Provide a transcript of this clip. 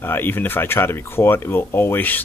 Even if I try to record, it will always